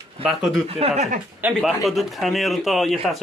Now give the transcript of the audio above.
बाघको दुध यता चाहिँ। बाघको दुध खानेहरू त यता छ।